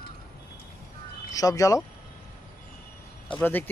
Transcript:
সব জ্বালাও। আপনারা দেখতে।